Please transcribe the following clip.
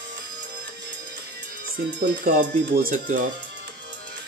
Simple curve भी बोल सकते हो आप।